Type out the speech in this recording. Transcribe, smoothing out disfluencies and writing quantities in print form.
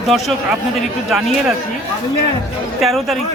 দর্শক, আপনাদের একটু জানিয়ে রাখি, 13 তারিখ।